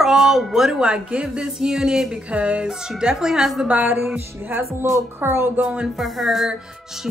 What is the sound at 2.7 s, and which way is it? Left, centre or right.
Speech, centre.